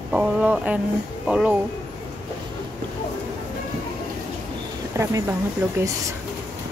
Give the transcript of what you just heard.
Polo and Polo. Rame banget loh guys.